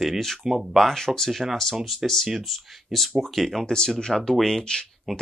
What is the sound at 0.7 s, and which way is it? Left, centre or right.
Speech, centre.